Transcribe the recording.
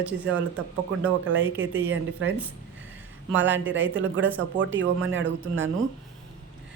చూసేవాళ్ళు తప్పకుండా ఒక లైక్ అయితే ఇవ్వండి ఫ్రెండ్స్. మాలాంటి రైతులకు కూడా సపోర్ట్ ఇవ్వమని అడుగుతున్నాను.